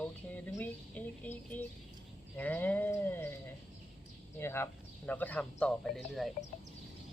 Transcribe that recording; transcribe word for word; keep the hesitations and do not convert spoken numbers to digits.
โอเคดึงอีกอีกอีกอีก แหม นี่นะครับเราก็ทำต่อไปเรื่อยๆ